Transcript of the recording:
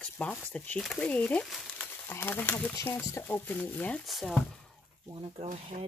Box that she created. I haven't had a chance to open it yet, so I want to go ahead.